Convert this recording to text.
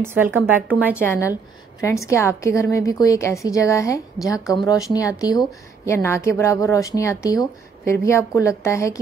Welcome back to my channel. Friends, क्या आपके घर में भी कोई एक ऐसी जगह है जहां कम रोशनी आती हो या ना के बराबर रोशनी आती हो, फिर भी आपको लगता है कि